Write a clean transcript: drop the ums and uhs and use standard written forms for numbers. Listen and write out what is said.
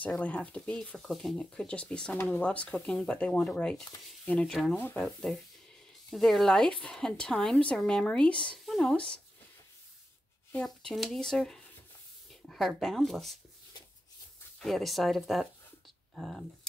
Necessarily have to be for cooking. It could just be someone who loves cooking, but they want to write in a journal about their life and times or memories. Who knows? The opportunities are boundless. The other side of that